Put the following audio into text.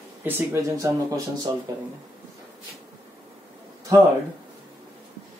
इस इक्वेशन से हम लोग क्वेश्चन सॉल्व करेंगे। थर्ड।